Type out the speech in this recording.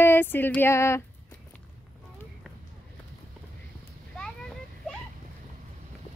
Silvia.